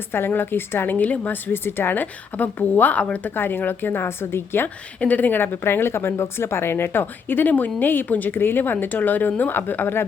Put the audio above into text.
സ്ഥലങ്ങളൊക്കെ ഇഷ്ടമാണെങ്കിൽ must visit ആണ്. അപ്പം പോവുക, അവിടുത്തെ കാര്യങ്ങളൊക്കെ ഒന്ന് ആസ്വദിക്കുക. എന്നിട്ട് നിങ്ങളുടെ അഭിപ്രായങ്ങൾ കമൻറ്റ് ബോക്സിൽ പറയണം കേട്ടോ. ഇതിന് മുന്നേ ഈ പുഞ്ചക്രിയിൽ വന്നിട്ടുള്ളവരൊന്നും അവരുടെ